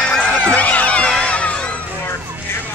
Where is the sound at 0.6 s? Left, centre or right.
Left.